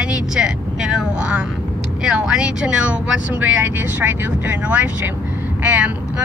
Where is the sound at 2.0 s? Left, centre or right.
Centre.